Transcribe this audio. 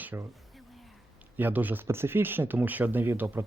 Що я дуже специфічний, тому що одне відео про